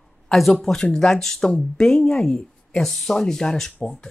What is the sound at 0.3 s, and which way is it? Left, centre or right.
Speech, centre.